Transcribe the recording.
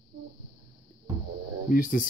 We used to